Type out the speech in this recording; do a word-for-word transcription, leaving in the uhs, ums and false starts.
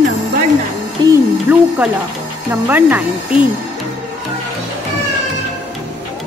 Number nineteen, blue color. Number nineteen.